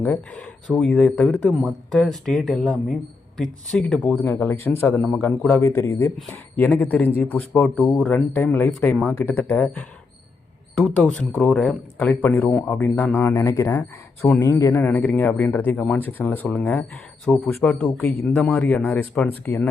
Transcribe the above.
So இதை தவிர்த்து மற்ற ஸ்டேட் எல்லாமே பிச்சுக்கிட்டு போகுதுங்க கலெக்ஷன்ஸ். அதை நம்ம கண்கூடாவே தெரியுது. எனக்கு தெரிஞ்சு புஷ்பா 2 run time life டைமாக கிட்டத்தட்ட 2000 க்ரோரை கலெக்ட் பண்ணிடுவோம் அப்படின்னு தான் நான் நினைக்கிறேன். ஸோ நீங்கள் என்ன நினைக்கிறீங்க அப்படின்றதையும் கமெண்ட் செக்ஷனில் சொல்லுங்கள். ஸோ புஷ்பா 2க்கு இந்த மாதிரியான ரெஸ்பான்ஸுக்கு என்ன